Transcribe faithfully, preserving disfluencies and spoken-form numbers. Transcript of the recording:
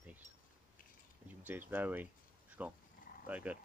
Piece. As you can see, it's very strong, very good.